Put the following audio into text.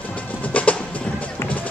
(no speech)